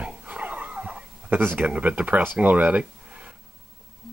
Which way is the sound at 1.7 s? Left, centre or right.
Right.